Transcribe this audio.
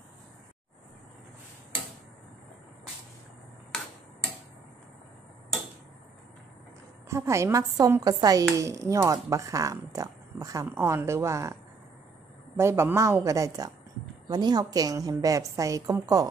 ถ้าใผมักส้มก็ใส่ยอดบะขามเจ้า บะขามอ่อนหรือว่าใบบะเม่าก็ได้เจ้า วันนี้เฮาแก๋งแหมแบบใส่ก้อมก้อ